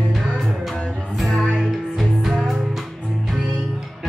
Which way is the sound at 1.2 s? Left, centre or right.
Centre.